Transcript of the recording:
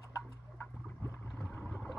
(no speech)